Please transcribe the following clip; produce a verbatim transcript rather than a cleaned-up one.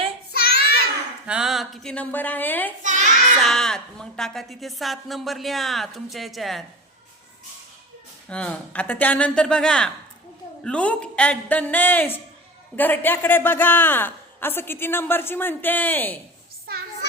हा, किती नंबर आहे? सात. मग टाका तिथे, सात नंबर लिहा तुमच्या ह्याच्यात. हा, आता त्यानंतर बघा, Look at the nest. घरट्याकडे बघा, असं किती नंबरची म्हणते?